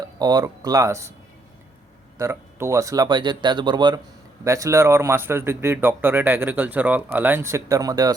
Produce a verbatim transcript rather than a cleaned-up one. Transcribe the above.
Or class तर तो असला पाहिजे. त्याचबरोबर bachelor or master's degree, doctorate agriculture or allied सेक्टरमध्ये.